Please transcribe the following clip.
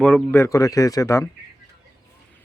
বের করে খেয়েছে ধান।